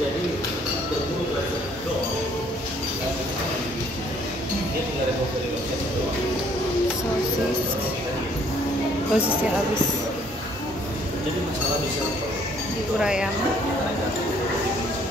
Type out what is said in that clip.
Sosisnya habis. Jadi masalah di server. Bubur ayam.